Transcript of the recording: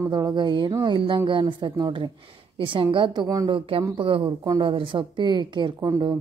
ಏನೂ ಇಲ್ದಂಗೆ ಅನಿಸ್ತೈತೆ ನೋಡ್ರಿ. ಈ ಶೇಂಗಾ ತೊಗೊಂಡು ಕೆಂಪಗೆ ಹುರ್ಕೊಂಡು ಅದ್ರ ಸೊಪ್ಪಿ ಕೇರ್ಕೊಂಡು.